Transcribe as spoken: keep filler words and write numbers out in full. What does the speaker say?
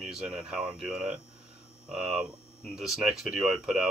Using and how I'm doing it. Um, this next video I put out.